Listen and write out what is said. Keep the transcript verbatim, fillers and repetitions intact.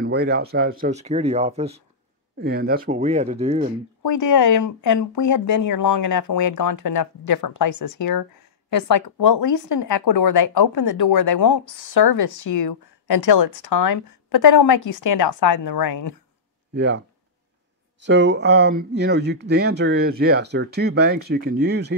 And wait outside the Social Security office. And that's what we had to do. And We did, and, and we had been here long enough and we had gone to enough different places here. It's like, well, at least in Ecuador, they open the door. They won't service you until it's time, but they don't make you stand outside in the rain. Yeah. So, um, you know, you, the answer is yes. There are two banks you can use here.